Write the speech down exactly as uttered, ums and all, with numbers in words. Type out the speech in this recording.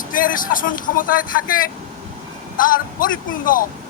শাসন ক্ষমতায় থাকে, তার পরিপূর্ণ।